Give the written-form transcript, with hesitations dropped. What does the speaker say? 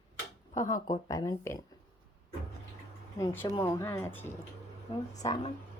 พอเรากดไปมันเป็น 1 ชั่วโมง 5 นาที โอ้สร้างมัน